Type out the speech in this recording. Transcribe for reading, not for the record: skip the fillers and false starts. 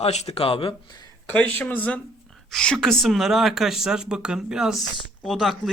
Açtık abi. Kayışımızın şu kısımları arkadaşlar, bakın biraz odaklı.